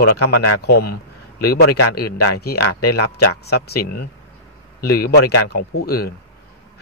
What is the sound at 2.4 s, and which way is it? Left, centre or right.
Speech, left.